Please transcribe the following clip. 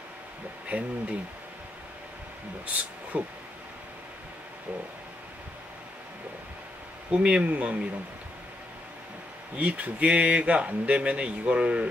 뭐 bending, 뭐 scoop, 뭐 꾸밈음 이런 것들. 이 두 개가 안 되면은 이거를.